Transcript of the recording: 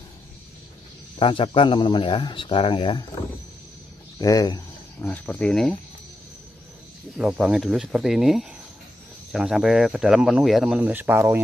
Tancapkan teman-teman ya sekarang ya. Oke, nah seperti ini. Lubangnya dulu seperti ini. Jangan sampai ke dalam penuh ya teman-teman, separohnya.